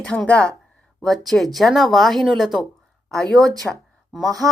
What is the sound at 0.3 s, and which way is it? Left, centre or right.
Speech, centre.